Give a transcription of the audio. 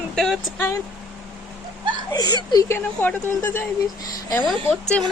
তুলতেও চায় না। তুই কেন ফটো তুলতে চাইছিস? এমন করছে মনে।